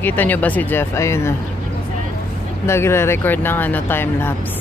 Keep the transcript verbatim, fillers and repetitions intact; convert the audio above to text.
Kita nyo ba si Jeff? Ayun na. Nagre-record ng ano, time-lapse.